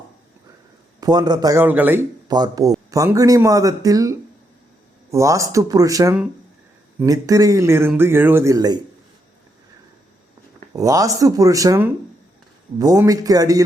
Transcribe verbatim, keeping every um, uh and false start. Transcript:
போன்ற தகவல்களை பார்ப்போம். பங்குனி மாதத்தில் வாஸ்து புருஷன் நித்திரையிலிருந்து எழுவதில்லை. வாஸ்து புருஷன் பூமிக்கு அடியில்.